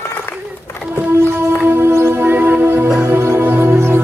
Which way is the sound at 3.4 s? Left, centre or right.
Right.